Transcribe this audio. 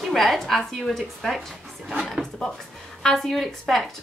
Red, as you would expect. Sit down there, Mr. Box. As you would expect.